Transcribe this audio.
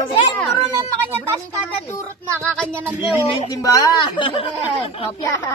Yan, turo me makanyan, tas kada durut na kakanyanan me, o. Hindi me timba. Kopya.